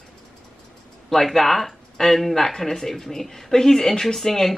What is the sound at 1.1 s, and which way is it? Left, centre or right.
A woman's voice, centre.